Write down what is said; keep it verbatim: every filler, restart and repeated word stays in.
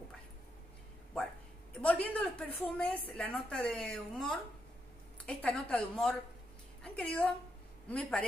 Bueno, volviendo a los perfumes, la nota de humor, esta nota de humor, han querido, me parece,